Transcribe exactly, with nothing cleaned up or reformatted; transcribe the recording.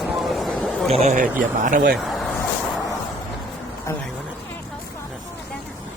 เออเหยียบหมานะเว้ย อะไรวะเนี่ย ใช่เขาซ้อมทอดแล้วน่ะ